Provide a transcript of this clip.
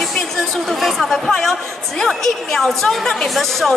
变身速度非常的快哦，只要1秒钟，让你们手。